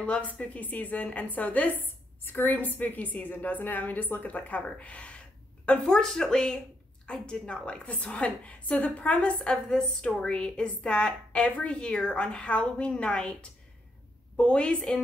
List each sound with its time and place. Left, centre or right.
0.0 s a woman's voice: left
5.9 s a woman's voice: centre